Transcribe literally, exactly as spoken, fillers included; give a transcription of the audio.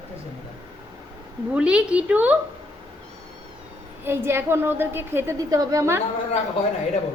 বুলি কিটু, এই যে এখন ওদেরকে খেতে দিতে হবে আমার। হয় না এটা।